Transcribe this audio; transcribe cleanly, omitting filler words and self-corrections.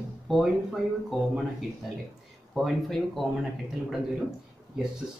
0.5 common ആക്കി എടുത്താൽ, 0.5 common ആക്കി എടുത്താൽ ഇവിടെ എന്ത് വരും? എസ്.